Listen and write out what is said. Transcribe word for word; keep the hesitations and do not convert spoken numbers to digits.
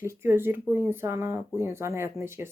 Gözləyir bu insanı. Bu insan həyatında heç kəs.